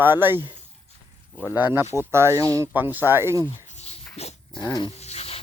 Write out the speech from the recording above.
Palay. Wala na po tayong pangsaing. Yan.